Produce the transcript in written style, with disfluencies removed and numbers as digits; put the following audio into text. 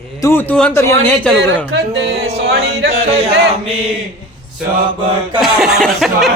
તું અંતર્યામી હે, ચાલુ કરવાનું. રખ દે સોણી રખ દે. સબકા.